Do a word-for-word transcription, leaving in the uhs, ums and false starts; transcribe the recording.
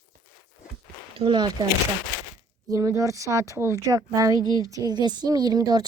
Durun arkadaşlar. yirmi dört saat olacak. Ben videoyu keseyim, yirmi dört.